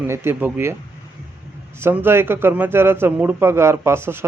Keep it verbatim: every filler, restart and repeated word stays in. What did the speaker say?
ते बघूया. समजा एका कर्मचाऱ्याचा मूळ पगार पासष्ट.